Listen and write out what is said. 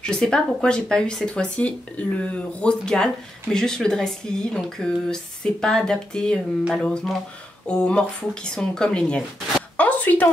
Je sais pas pourquoi j'ai pas eu cette fois-ci le rose gale, mais juste le Dress Lily, donc c'est pas adapté malheureusement aux morphos qui sont comme les miennes. Ensuite, en